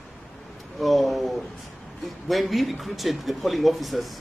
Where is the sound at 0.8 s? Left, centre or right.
Centre.